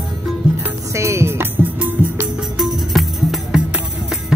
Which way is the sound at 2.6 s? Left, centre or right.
Centre.